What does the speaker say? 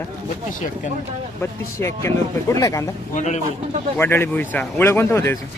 3291. 3291 रुपये. कुठला आहे कांदा? वडाळी. वडाळी भुईचा. उळे कोणतं होतं याचं?